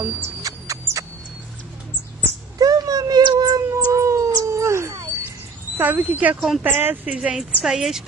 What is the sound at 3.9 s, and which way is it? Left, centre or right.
Dog, right.